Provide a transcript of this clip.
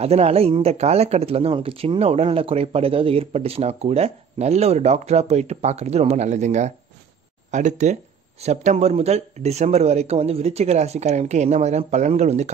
அதனால் இந்த காலகட்டத்தில் வந்து உங்களுக்கு சின்ன உடல்நல குறைபாடு ஏதாவது ஏற்பட்டுச்சுன்னா கூட நல்ல ஒரு டாக்டராக போயிட்டு பார்க்குறது ரொம்ப நல்லதுங்க. அடுத்து செப்டம்பர் முதல் டிசம்பர் வரைக்கும் வந்து விருச்சிக ராசிக்காரங்களுக்கு என்ன மாதிரியான பலன்கள் வந்து